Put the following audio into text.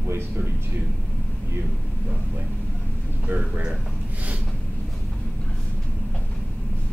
Weighs 32 U, roughly. It's very rare.